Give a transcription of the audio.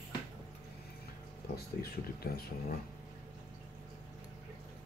Pastayı sürdükten sonra.